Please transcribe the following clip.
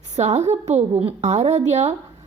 சாகப்போகும் Aradhya.